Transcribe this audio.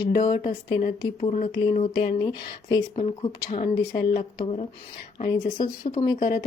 Dirt असते ना, ती पूर्ण क्लीन होते आणि फेस पण खूप छान दिसायला लागतो बरं. आणि जसं जसं तुम्ही करत